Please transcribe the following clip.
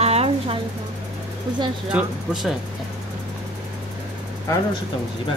L 是啥意思？不限时啊？就不是， L 是等级呗。